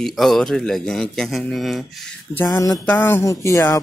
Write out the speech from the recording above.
और लगे कहने। जानता हूँ कि आप।